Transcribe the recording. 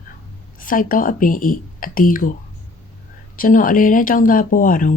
စိုက်သောအပင်၏အသီးကိုကျွန်တော်အလယ်တန်းကျောင်းသားဘဝတုန်း။